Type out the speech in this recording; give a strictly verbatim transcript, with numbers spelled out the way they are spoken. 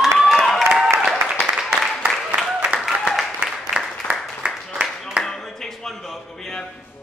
So, y'all know it only takes one vote, but we have